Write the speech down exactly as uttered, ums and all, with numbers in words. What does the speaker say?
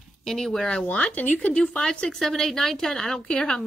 Anywhere I want. And you can do five, six, seven, eight, nine, ten. I don't care how many.